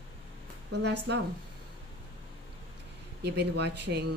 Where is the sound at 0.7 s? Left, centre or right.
Right.